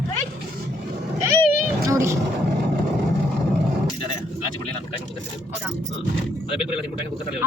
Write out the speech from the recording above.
ನೋಡಿ. ಹೌದಾ?